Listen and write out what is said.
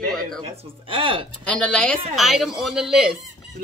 That's what's up. And the last item on the list.